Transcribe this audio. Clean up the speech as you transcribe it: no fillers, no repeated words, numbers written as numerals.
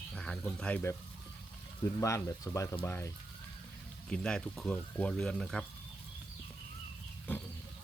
อาหารคนไทยแบบ พื้นบ้านแบบสบายๆ กินได้ทุกครัวเรือนนะครับ